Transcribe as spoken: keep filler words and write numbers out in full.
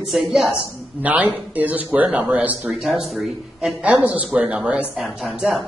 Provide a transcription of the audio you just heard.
Say yes, nine is a square number as three times three, and m is a square number as m times m.